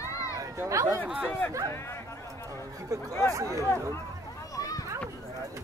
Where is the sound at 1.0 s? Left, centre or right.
Centre.